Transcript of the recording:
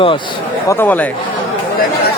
10। কত বলে?